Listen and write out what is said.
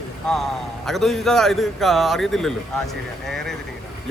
അകത്ത് വെച്ചാൽ ഇത് അറിയത്തില്ലല്ലോ. ആ ശരിയാ, എയർ ചെയ്തിട്ടില്ല.